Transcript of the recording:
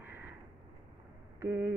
Que.